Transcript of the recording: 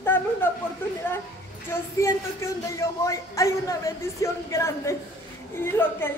Dame una oportunidad. Yo siento que donde yo voy hay una bendición grande. Y lo que